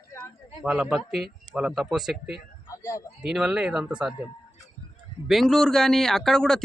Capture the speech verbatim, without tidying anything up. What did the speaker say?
వాళ్ళ భక్తి, వాళ్ళ తపోశక్తి, దీనివల్లనే ఇదంతా సాధ్యం. బెంగళూరు కానీ అక్కడ కూడా.